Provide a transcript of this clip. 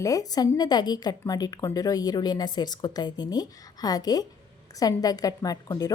ಸಣ್ಣದಾಗಿ ಕಟ್ ಮಾಡಿಟ್ಕೊಂಡಿರೋ ಈರುಳ್ಳಿನ ಸೇರಿಸ್ಕೊತಾ ಇದ್ದೀನಿ. ಹಾಗೆ ಸಣ್ಣದಾಗಿ ಕಟ್ ಮಾಡ್ಕೊಂಡಿರೋ.